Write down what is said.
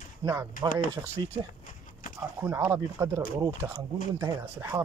نعم، ما غير شخصيته، أكون عربي بقدر عروبته خلينا نقول، وانتهينا.